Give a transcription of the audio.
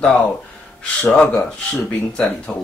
到12个士兵在里头。